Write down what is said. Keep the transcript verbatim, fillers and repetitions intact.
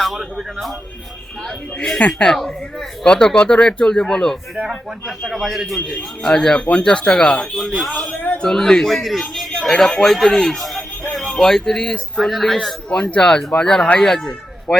আমার ছবিটা নাও। কত কত রেট চলছে বলো? এটা এখন পঞ্চাশ টাকা বাজারে চলছে। আচ্ছা, পঞ্চাশ টাকা। চল্লিশ। চল্লিশ। পঁয়ত্রিশ। এটা পঁয়ত্রিশ, পঁয়ত্রিশ, চল্লিশ, পঞ্চাশ। বাজার হাই আছে।